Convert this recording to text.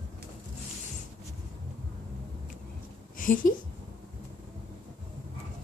嘿嘿。